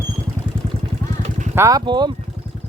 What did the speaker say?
ครับผม